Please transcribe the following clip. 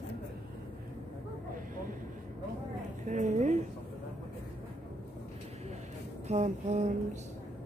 Okay. Pom-poms.